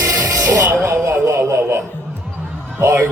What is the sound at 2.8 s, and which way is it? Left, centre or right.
Music, right.